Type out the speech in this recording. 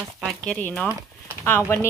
สปาเกตตีเนาะวันนี้